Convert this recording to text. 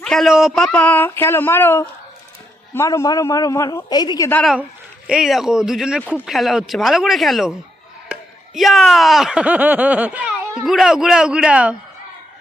খেলো পাপা, খেলো, মারো মারো মারো মারো মারো। এইদিকে দাঁড়াও। এই দেখো দুজনের খুব খেলা হচ্ছে, ভালো করে খেলো। ইয়া, গুড়াও গুড়াও গুড়াও।